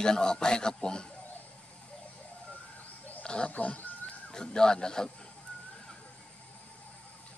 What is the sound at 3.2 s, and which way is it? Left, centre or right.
Speech, left.